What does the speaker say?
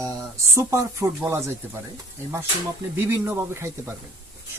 Super fruit বলা যাইতে পারে। এই মাশরুম আপনি বিভিন্নভাবে খাইতে পারবেন।